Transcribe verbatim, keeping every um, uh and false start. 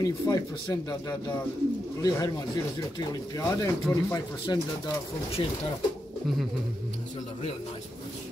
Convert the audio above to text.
twenty-five percent the, the, the Leo Herman zero zero three Olympiade and twenty-five percent the, the from Chain Taraf. So the real nice.